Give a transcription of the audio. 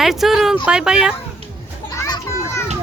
Ertuğrul bay bay ya.